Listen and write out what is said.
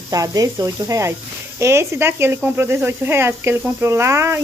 Tá, R$ 18. Esse daqui ele comprou R$ 18, porque ele comprou lá